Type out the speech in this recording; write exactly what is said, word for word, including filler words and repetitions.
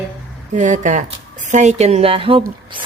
เกลือกะใส่จนว่าเฮา